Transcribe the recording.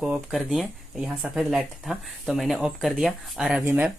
को ऑफ कर दिए, यहाँ सफ़ेद लाइट था तो मैंने ऑफ कर दिया और अभी मैं।